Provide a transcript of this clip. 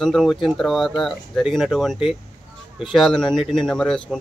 స్వతంత్రం వచ్చిన తర్వాత జరిగినటువంటి విషయాలన్నింటినీ నెమరేసుకుంటూ.